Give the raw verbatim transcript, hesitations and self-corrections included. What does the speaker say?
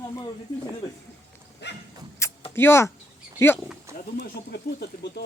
П'йо! П'йо! Я думаю, що припутати, бо то.